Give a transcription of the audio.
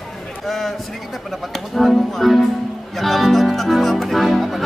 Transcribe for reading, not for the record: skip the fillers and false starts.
Sedikit deh pendapat kamu tentang Kumu apa deh? Yang kamu tahu tentang Kumu apa deh? Apa deh?